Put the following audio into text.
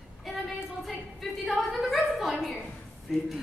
And I may as well take $50 worth of roses while I'm here. 50.